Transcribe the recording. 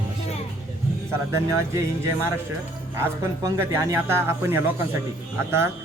चला, धन्यवाद. जय हिंद, जय महाराष्ट्र. आज पण पंगत आहे आणि आता आपण या लोकांसाठी आता.